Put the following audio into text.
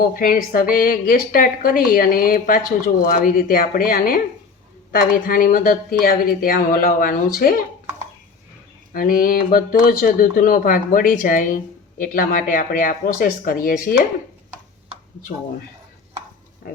Friends, હવે gas start કરી અને પાછું જુઓ, આવી રીતે આપણે આને તાવીથાની મદદથી આવી રીતે આમ હલાવવાનું છે અને બધો જ દૂધનો ભાગ બળી જાય એટલા માટે આપણે આ પ્રોસેસ કરીએ છીએ. જુઓ.